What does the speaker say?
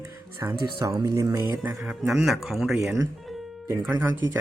32มิลลิเมตรนะครับ น้ำหนักของเหรียญ เหรียญค่อนข้างที่จะ